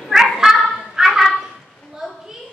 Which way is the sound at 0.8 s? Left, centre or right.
Centre.